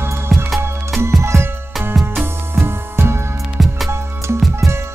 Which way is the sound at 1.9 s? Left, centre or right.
Centre.